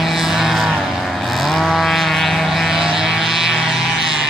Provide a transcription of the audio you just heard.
(no speech)